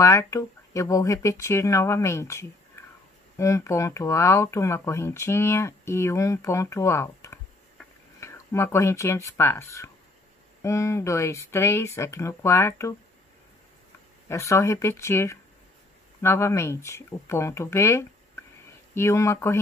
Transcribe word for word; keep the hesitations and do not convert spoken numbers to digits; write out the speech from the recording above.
Quarto, eu vou repetir novamente. Um ponto alto, uma correntinha e um ponto alto. Uma correntinha de espaço. Um, dois, três, aqui no quarto. É só repetir novamente o ponto V e uma correntinha.